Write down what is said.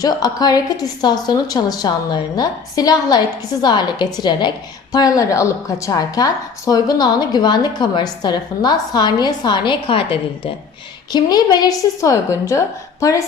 Akaryakıt istasyonu çalışanlarını silahla etkisiz hale getirerek paraları alıp kaçarken soygun anı güvenlik kamerası tarafından saniye saniye kaydedildi. Kimliği belirsiz soyguncu para